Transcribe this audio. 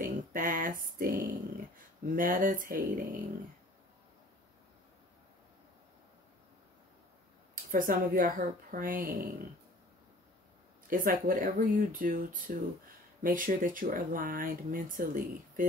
Fasting, meditating. For some of you, I heard praying. It's like whatever you do to make sure that you're aligned mentally,